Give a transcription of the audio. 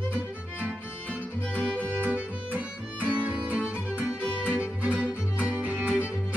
(no speech)